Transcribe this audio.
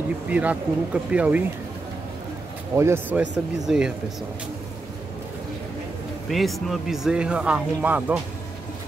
De Piracuruca, Piauí. Olha só essa bezerra, pessoal. Pense numa bezerra arrumada, ó.